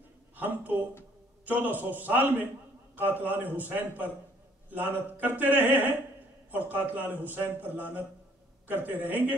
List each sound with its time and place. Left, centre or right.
0.4 s speech: right